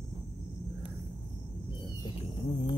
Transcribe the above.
Pagi ini.